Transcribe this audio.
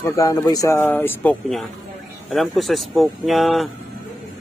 Magkano ba yung sa spoke niya? Alam ko sa spoke niya.